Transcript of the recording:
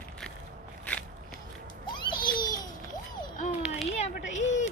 यहाँबाट।